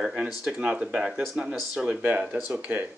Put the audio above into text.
And it's sticking out the back. That's not necessarily bad. That's okay.